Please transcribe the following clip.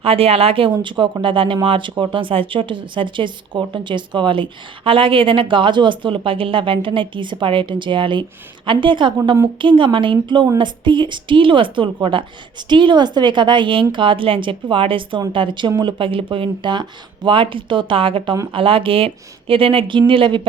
అది అలాగే ఉంచుకోకుండా దాన్ని మార్చుకోవటం, సరిచేసుకోవటం చేసుకోవాలి. అలాగే ఏదైనా గాజు వస్తువులు పగిలినా వెంటనే తీసి పడేయటం చేయాలి. అంతేకాకుండా ముఖ్యంగా మన ఇంట్లో ఉన్న స్టీల్ వస్తువులు కూడా, స్టీల్ వస్తువే కదా ఏం కాదులే అని చెప్పి వాడేస్తూ ఉంటారు. చెమ్ములు పగిలిపోయి ఉంటా వాటితో తాగటం, అలాగే ఏదైనా గిన్నెలు అవి.